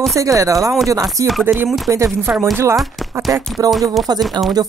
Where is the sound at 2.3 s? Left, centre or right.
Right.